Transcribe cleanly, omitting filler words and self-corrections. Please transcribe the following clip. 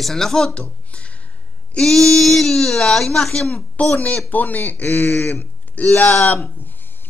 En la foto. Y la imagen pone la.